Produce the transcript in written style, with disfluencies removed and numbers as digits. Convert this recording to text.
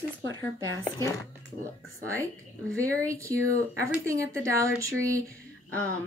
This is what her basket looks like. Very cute. Everything at the Dollar Tree.